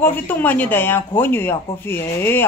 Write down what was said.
ཀོ་ཧྥི་བཏུང་མ་མྱོང་ད་ཡང་གོ་མྱོང་ཡ་ཀོ་ཧྥི་ཡ་ཡ།